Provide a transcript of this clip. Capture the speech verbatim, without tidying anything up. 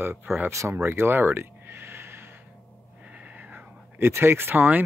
perhaps some regularity. It takes time.